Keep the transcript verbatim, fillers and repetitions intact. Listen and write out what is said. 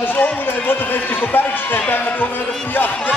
Oh, hij wordt nog eventjes voorbij gestreept, bijna door de vier achtendertig.